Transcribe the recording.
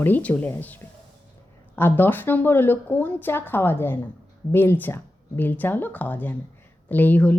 পরেই চলে আসবে। আর 10 নম্বর হলো কোন চা খাওয়া যায় না? বেলচা। বেলচা হলো খাওয়া যায় না। তাহলে এই হলো।